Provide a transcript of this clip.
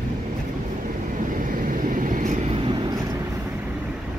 (no speech)